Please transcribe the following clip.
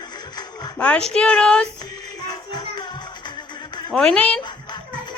Başlıyoruz. Oynayın.